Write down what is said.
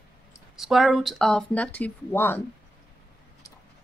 Square root of negative 1.